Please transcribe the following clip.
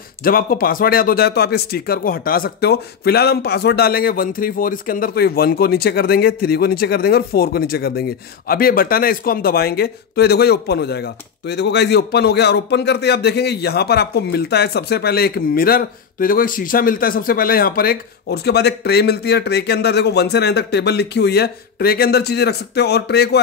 जब आपको पासवर्ड याद हो जाए तो आप इस स्टिकर को हटा सकते हो। फिलहाल हम पासवर्ड डालेंगे 134 इसके अंदर, तो ये 1 को नीचे कर देंगे, 3 को नीचे कर देंगे और 4 को नीचे कर देंगे। अब ये बटन है, इसको हम दबाएंगे तो ये देखो ये ओपन हो जाएगा। तो ये देखो गाइस ये ओपन हो गया। और ओपन करते ही आप देखेंगे यहाँ पर आपको मिलता है सबसे पहले एक मिरर। तो ये देखो एक शीशा मिलता है सबसे पहले यहाँ पर एक, और उसके बाद एक ट्रे मिलती है। ट्रे के अंदर देखो 1 से 9 तक टेबल लिखी हुई है। ट्रे के अंदर चीजें रख सकते हो और ट्रे को